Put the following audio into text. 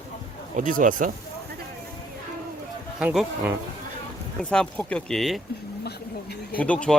어디서 왔어? 한국? 응. 항상 폭격기. 구독, 좋아요.